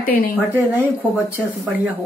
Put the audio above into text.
फटे नहीं, खूब अच्छे से बढ़िया हो।